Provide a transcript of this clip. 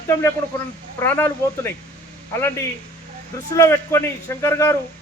లేకుండా కొన్ని ప్రాణాలు పోతున్నాయి. అలాంటి దృష్టిలో పెట్టుకొని శంకర్ గారు.